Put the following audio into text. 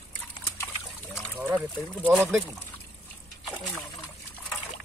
ওরা ভেতরে বলত নাকি?